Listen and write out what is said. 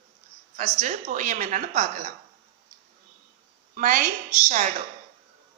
First poem என்னன்னு பார்க்கலாம். My shadow.